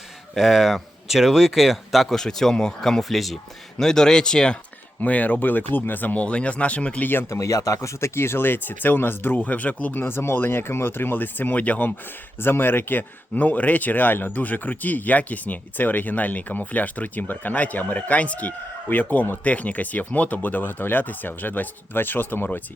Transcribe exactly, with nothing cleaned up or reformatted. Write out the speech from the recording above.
Е, черевики також у цьому камуфляжі. Ну і, до речі, ми робили клубне замовлення з нашими клієнтами. Я також у такій жилетці. Це у нас друге вже клубне замовлення, яке ми отримали з цим одягом з Америки. Ну, речі реально дуже круті, якісні. І це оригінальний камуфляж True Timber Kanati, американський, у якому техніка C F Moto буде виготовлятися вже в двадцять шостому році.